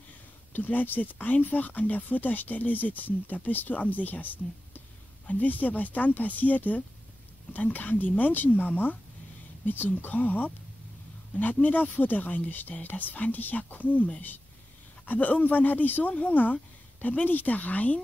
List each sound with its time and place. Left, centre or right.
0.5 s speech: left